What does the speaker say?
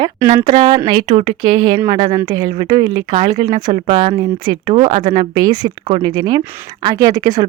ನಂತರ ನೈಟ್ ಊಟಕ್ಕೆ ಏನು ಮಾಡೋದಂತ ಹೇಳ್ಬಿಟ್ಟು ಇಲ್ಲಿ ಕಾಳುಗಳನ್ನ ಸ್ವಲ್ಪ ನೆನೆಸಿಟ್ಟು ಅದನ್ನು ಬೇಯಿಸಿಟ್ಕೊಂಡಿದ್ದೀನಿ. ಹಾಗೆ ಅದಕ್ಕೆ ಸ್ವಲ್ಪ.